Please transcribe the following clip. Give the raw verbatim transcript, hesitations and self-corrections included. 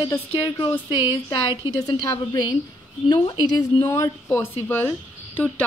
The scarecrow says that he doesn't have a brain. No, it is not possible to